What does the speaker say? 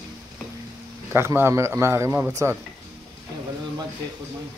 קח מהערימה בצד. כן, אבל לא צריך עוד מים.